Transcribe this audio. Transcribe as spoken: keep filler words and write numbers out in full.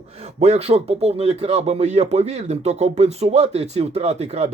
Бо якщо поповнення крабами є повільним, то компенсувати ці втрати крабів.